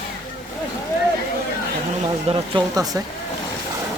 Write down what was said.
এখনো মাছ ধরা চলতেছে।